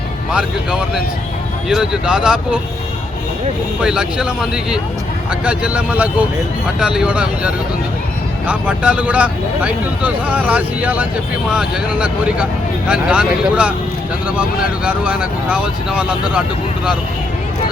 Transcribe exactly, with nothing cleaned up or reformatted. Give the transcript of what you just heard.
Mark governance. ఈరోజు దాదాపు ముప్పై లక్షల మందికి అక్క చెల్లెమ్మలకు పట్టాలు ఇవ్వడం జరుగుతుంది. ఆ పట్టాలు కూడా టైటిల్తో సహా రాసి ఇవ్వాలని చెప్పి మా జగనన్న కోరిక. కానీ దానికి కూడా చంద్రబాబు నాయుడు గారు, ఆయనకు కావాల్సిన వాళ్ళందరూ అడ్డుకుంటున్నారు.